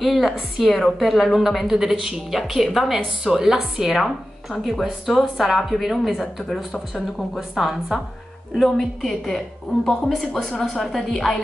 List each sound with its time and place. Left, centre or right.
0.0 s a woman's voice: centre
3.9 s speech: centre
8.5 s speech: centre